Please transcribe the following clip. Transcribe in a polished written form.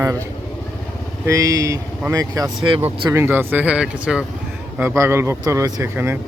আর এই অনেক আছে ভক্তবৃন্দ আছে, হ্যাঁ, কিছু পাগল ভক্ত রয়েছে এখানে।